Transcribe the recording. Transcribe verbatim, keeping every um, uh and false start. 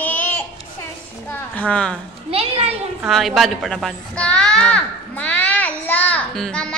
हाँ हाँ, बाद में पढ़ना, बाद में। हाँ। हम्म।